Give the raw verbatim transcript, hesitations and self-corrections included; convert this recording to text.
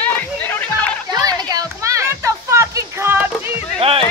They don't even know how to Do it, Miguel. Come on. Rip the fucking cup, Jesus. Hey.